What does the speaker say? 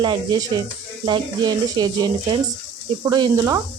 Like చేయండి, share చేయండి friends. ఇప్పుడు ఇందులో.